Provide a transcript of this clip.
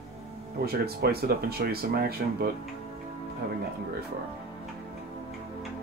I wish I could spice it up and show you some action, but I haven't gotten very far.